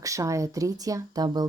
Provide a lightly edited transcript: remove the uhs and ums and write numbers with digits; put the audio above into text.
Акшая Трітія та.